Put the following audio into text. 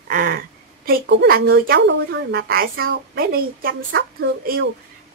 Thì cũng là người cháu nuôi thôi mà tại sao bé Ni chăm sóc thương yêu.